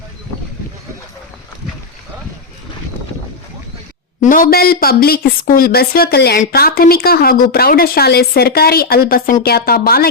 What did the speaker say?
Nobel public school Basava Kalyan ಪ್ರಾಥಮಿಕ ಹಾಗೂ ಪ್ರೌಢಶಾಲೆ ಸರ್ಕಾರಿ ಅಲ್ಪಸಂಖ್ಯಾತ ಬಾಲ.